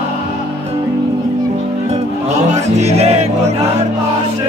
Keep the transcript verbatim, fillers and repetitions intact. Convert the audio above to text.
আমার চিলে কোঠার পাশে।